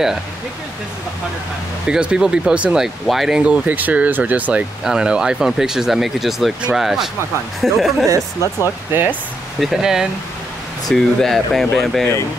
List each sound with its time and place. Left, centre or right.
1.9 s speech: centre
2.8 s speech: centre
3.3 s speech: centre
4.8 s speech: centre
8.4 s speech: left
9.6 s speech: centre
10.9 s speech: centre